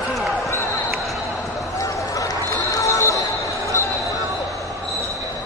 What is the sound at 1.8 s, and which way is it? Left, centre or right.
Basketball bounce, left.